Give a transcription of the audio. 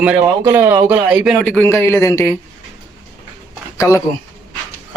మరి అవకల అయిపోయిన వాటికి ఇంకా వేయలేదేంటి కళ్ళకు?